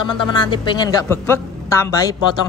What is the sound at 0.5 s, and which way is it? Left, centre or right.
A woman's voice, centre.